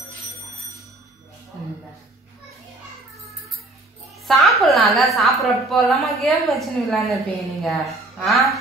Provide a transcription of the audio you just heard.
சாப்பிடலாம்ல, சாப்பிட்றப்போ இல்லாமல் கேம் வச்சுன்னு விளையாண்டு இருப்பீங்க நீங்கள். ஆ.